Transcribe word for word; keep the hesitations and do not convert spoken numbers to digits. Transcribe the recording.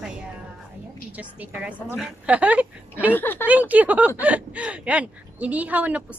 Kaya, ayan, we just take a rest a moment. Thank you! Yan, inihaw na.